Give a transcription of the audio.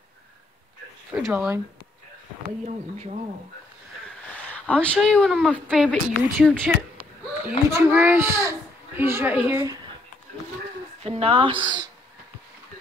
For drawing. But you don't draw. I'll show you one of my favorite YouTubers. He's right here. Vanas.